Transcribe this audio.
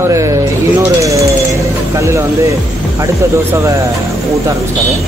அவர் இன்னொரு கல்லில் வந்து அடுத்த தோசைவை ஊற்ற ஆரம்பிச்சிட்டாரு.